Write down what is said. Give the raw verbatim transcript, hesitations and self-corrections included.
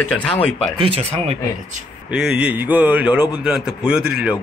됐잖아요. 상어 이빨. 그렇죠. 상어 이빨 네. 됐죠. 이걸 여러분들한테 보여드리려고.